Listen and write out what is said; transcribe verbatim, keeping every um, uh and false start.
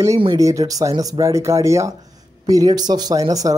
Mediated sinus bradycardia, periods of sinus.